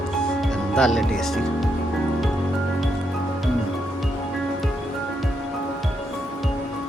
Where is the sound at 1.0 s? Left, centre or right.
Centre.